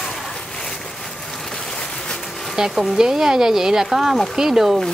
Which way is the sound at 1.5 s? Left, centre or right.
Centre.